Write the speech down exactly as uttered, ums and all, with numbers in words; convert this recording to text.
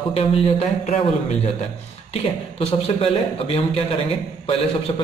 आपको क्या मिल जाता है, ड्राई वॉल्यूम मिल जाता है। ठीक है, तो सबसे पहले अभी हम क्या करेंगे, पहले सबसे पहले।